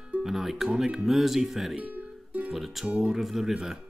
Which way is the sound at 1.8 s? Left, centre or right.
Right.